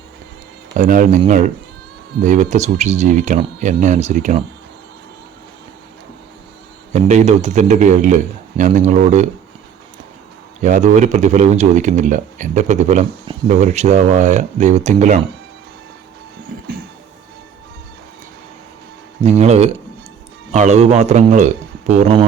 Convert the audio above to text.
അതിനാൽ നിങ്ങൾ ദൈവത്തെ സൂക്ഷിച്ച് ജീവിക്കണം, എന്നെ അനുസരിക്കണം. എന്റെ ഈ ദൗത്യത്തിന്റെ പേരിൽ ഞാൻ നിങ്ങളോട് യാതൊരു പ്രതിഫലവും ചോദിക്കുന്നില്ല. എന്റെ പ്രതിഫലം ലോകരക്ഷിതാവായ ദൈവത്തിങ്കലാണ്. നിങ്ങൾ അളവ് പാത്രങ്ങൾ പൂർണ്ണമായി.